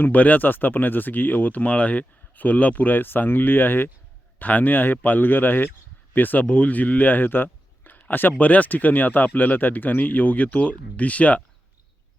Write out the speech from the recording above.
बऱ्याच आस्थापना आहेत, जसं की यवतमाळ आहे, सोलापूर आहे, सांगली आहे, ठाणे आहे, पालघर आहे, पेसाबहुल जिल्हे आहेत. अशा बऱ्याच ठिकाणी आता आपल्याला त्या ठिकाणी योग्य तो दिशा.